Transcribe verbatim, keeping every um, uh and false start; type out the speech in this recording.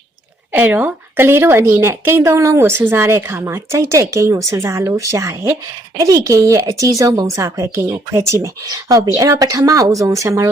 အဲ့တော့ကလေးတို့အနေနဲ့ကိန်းသုံးလုံးကိုစဉ်းစားတဲ့အခါမှာကြိုက်တဲ့ကိန်းကိုစဉ်းစားလို့ရတယ်။အဲ့ဒီကိန်းရဲ့အကြီးဆုံးဘုံစာခွဲကိန်းကိုခွဲကြည့်မယ်။ဟုတ်ပြီအဲ့တော့ပထမဦးဆုံးဆရာမတို့။